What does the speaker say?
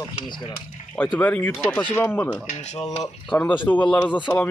Aytib bering, YouTube'ga tashlayman buni. Inshaalloh. Qarindosh tug'anlaringizga salom.